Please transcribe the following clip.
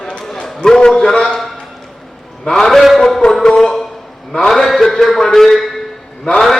100 ಜನ ನಾನೇ ಕೂತ್ಕೊಂಡು, ನಾನೇ ಚರ್ಚೆ ಮಾಡಿ, ನಾನೇ.